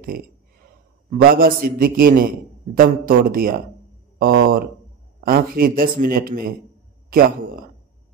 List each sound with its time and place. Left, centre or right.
1.1 s a man's voice: right